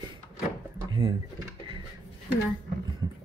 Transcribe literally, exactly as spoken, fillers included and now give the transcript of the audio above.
Nei.